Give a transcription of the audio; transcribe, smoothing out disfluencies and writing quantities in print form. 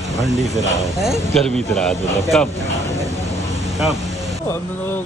ठंडी से राहत, गर्मी से राहत, मतलब कब कब? हम लोग।